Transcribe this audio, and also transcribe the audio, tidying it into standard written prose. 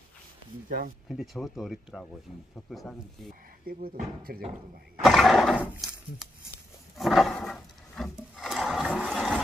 미장. 근데 저것도 어렵더라고. 지금 벽돌 싸는지 떼고도 저저것도 많이.